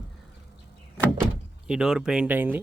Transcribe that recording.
ఈ door paint అయింది.